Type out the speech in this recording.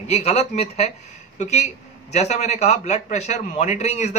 ये गलत मिथ है, क्योंकि जैसा मैंने कहा blood pressure monitoring is the